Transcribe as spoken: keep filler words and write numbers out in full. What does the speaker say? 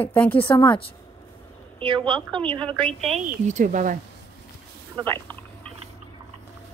Thank you so much. You're welcome. You have a great day. You too. Bye-bye. Bye-bye.